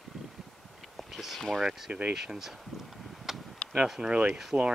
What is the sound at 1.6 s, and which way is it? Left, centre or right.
Speech, centre.